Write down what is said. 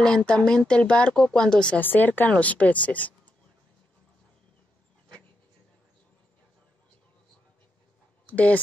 Lentamente el barco cuando se acercan los peces. De